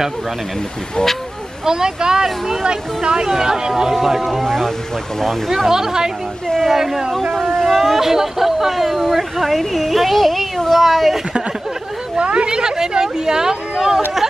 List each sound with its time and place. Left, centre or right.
1.7 s speech: centre
2.2 s speech: centre
2.6 s speech: centre
5.5 s speech: centre
12.2 s speech: right